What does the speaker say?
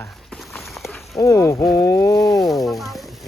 โอ้โห